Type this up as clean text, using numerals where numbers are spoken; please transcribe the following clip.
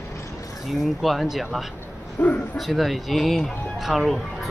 已经过安检了，现在已经踏入。